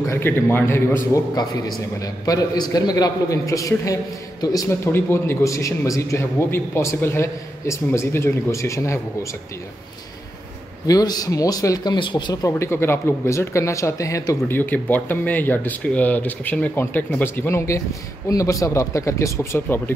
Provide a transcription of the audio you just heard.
घर की डिमांड है व्यूअर्स वो काफ़ी रीज़नेबल है। पर इस घर में अगर आप लोग इंटरेस्टेड हैं तो इसमें थोड़ी बहुत निगोशिएशन मज़ीद जो है वो भी पॉसिबल है। इसमें मज़ीद जो निगोशिएशन है वो हो सकती है। Viewers most welcome. इस खूबसूरत प्रॉपर्टी को अगर आप लोग विज़िट करना चाहते हैं तो वीडियो के बॉटम में या डिस्क्रिप्शन में contact numbers given होंगे, उन नंबर से आप रब्ता करके इस खूबसूरत प्रॉपर्टी।